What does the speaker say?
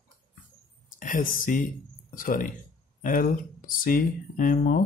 LCM of.